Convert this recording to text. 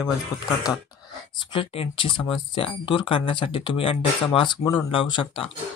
मजबूत करतात. स्प्लिट एंडची समस्या दूर करण्यासाठी तुम्ही अंड्याचा मास्क बनवून लावू शकता.